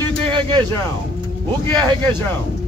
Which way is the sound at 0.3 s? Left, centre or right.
Centre.